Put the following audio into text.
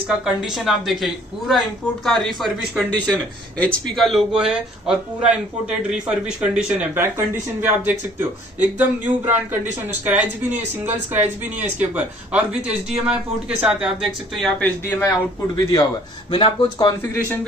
इसका कंडीशन आप देखिए, पूरा इंपोर्ट का रिफर्बिश कंडीशन है, HP का लोगो है और पूरा imported refurbish condition है। बैक कंडीशन भी आप देख सकते हो, एकदम new brand condition, scratch भी नहीं है, सिंगल स्क्रैच भी नहीं है इसके ऊपर। और with HDMI port के साथ है, आप देख सकते हो यहाँ पे HDMI output भी दिया हुआ है। मैंने आपको कॉन्फ़िगरेशन भी